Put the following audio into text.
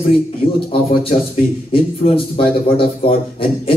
Every youth of our church be influenced by the word of God and